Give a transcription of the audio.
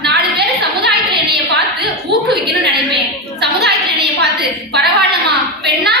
4 பேர் சமுதாயத்துல என்னைய பார்த்து ஊக்குவிக்கணும்னு நினைப்பேன். சமுதாயத்துல என்னைய பார்த்து பரவாயில்லம்மா, பெண்ணா.